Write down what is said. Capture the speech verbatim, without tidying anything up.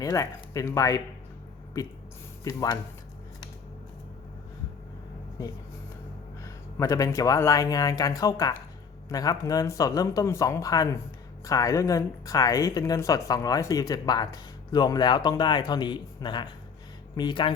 นี้แหละเป็นใบ ปิดปิดวัน นี่ มันจะเป็นเกี่ยวว่ารายงานการเข้ากะ นะครับ เงินสดเริ่มต้น สองพัน ขายด้วยเงินขายเป็นเงินสด สองร้อยสี่สิบเจ็ด บาท รวมแล้วต้องได้เท่านี้นะฮะ มีการ